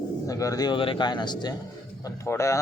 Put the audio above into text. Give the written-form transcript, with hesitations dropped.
गर्दी वगैरे काय नसते, पण थोड्या.